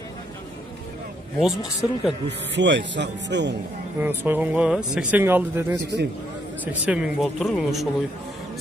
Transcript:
Бозбу, кысыр экен? Сой, сойгонго. Сойгонго 80ге алды дедиңизби? 80. 80 000 болуп тур ошол.